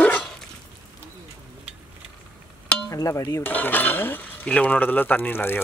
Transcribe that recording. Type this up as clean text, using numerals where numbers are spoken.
நல்லா வடிய விட்டுக்கோங்க. இல்லை, உன்னோடதுல தண்ணி நிறைய.